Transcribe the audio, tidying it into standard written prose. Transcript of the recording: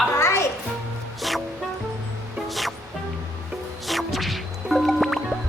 ไป